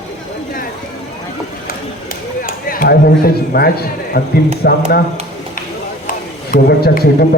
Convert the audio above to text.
High voltage match, अंतिम सामना, शेवटच्या चेंडू.